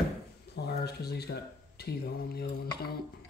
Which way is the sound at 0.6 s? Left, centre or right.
Left.